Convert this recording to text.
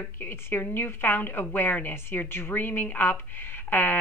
It's your newfound awareness. You're dreaming up.